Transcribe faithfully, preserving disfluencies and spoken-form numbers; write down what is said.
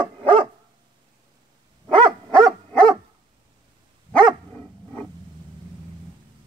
(no speech)